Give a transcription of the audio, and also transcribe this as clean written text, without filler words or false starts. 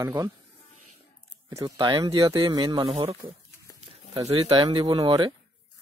বাগানখন। এইটো time দিয়াটোৱে main মানুহৰ। যদি টাইম দিব নোৱাৰে।